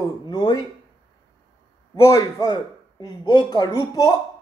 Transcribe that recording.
Noi voi fare un bocca al lupo.